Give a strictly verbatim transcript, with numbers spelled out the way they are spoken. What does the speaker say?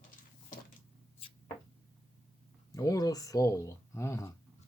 Урус Соло. Ага.